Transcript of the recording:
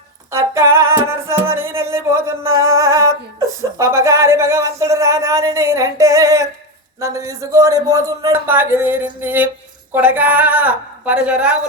అక్క నరసమ్మ, నేను వెళ్ళిపోతున్నా. పాపగారి భగవంతుడు రానాని నేనంటే నన్ను తీసుకొని పోతున్నాడు. బాగి తీరింది కొడకా పరశురాములు.